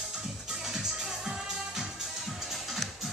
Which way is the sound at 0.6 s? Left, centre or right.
Centre.